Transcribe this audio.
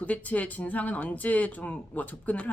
도대체 진상은 언제 좀 뭐 접근을